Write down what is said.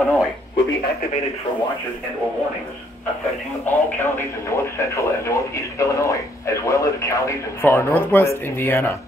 Illinois will be activated for watches and or warnings affecting all counties in north central and northeast Illinois, as well as counties in far northwest Indiana.